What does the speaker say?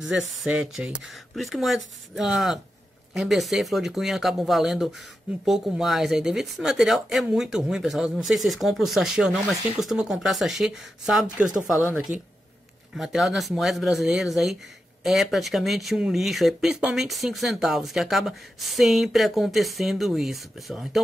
17 aí. Por isso que moedas MBC e Flor de Cunha acabam valendo um pouco mais aí. Devido a esse material é muito ruim, pessoal. Não sei se vocês compram sachê ou não, mas quem costuma comprar sachê sabe do que eu estou falando aqui. O material das moedas brasileiras aí é praticamente um lixo, aí, principalmente 5 centavos, que acaba sempre acontecendo isso, pessoal. Então